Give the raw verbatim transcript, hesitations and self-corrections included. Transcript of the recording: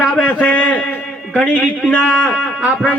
આવે છે. ઘણી રીતના આપણે.